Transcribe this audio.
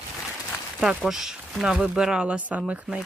Також навибирала самих.